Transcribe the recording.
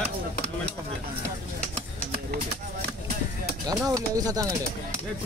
நம்ம என்ன பண்ண முடியும்? கருணாவூரில் எதுக்கு சத்தாங்காடு?